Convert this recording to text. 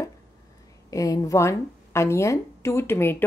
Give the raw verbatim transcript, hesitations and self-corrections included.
and one onion, two tomato.